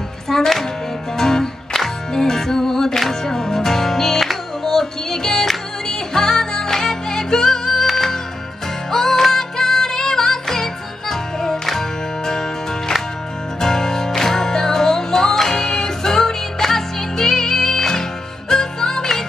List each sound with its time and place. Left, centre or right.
0.3 s music: centre
8.9 s music: centre